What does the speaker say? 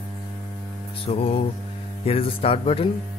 So here is the start button.